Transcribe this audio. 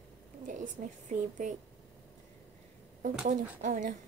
That is my favorite. Oh, oh no, oh no.